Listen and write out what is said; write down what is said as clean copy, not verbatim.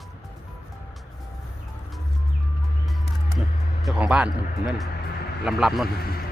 เจ้าของบ้านนั่นลำลำนั่น